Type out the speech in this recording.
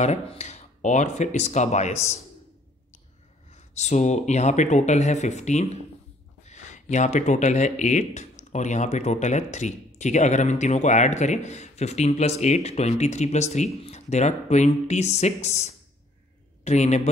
रहा है, और फिर इसका बायस। सो यहाँ पे टोटल है 15, यहाँ पे टोटल है 8 और यहाँ पे टोटल है 3। ठीक है, अगर हम इन तीनों को ऐड करें 15 plus 8 23 plus 3, there are 26 trainable।